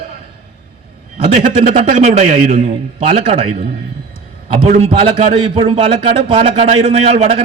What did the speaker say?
അദ്ദേഹത്തിന്റെ തട്ടകം എവിടെയായിരുന്നു? പാലക്കാടായിരുന്നു. അപ്പോഴും പാലക്കാട്, ഇപ്പോഴും പാലക്കാട്. പാലക്കാടായിരുന്നയാൾ വടകര.